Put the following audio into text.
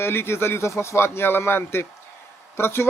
літій залізофосфатні елементи. Працював.